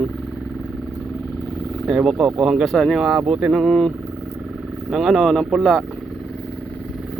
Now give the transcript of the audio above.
Ewan ko kung hanggang saan yung aabutin ng pula.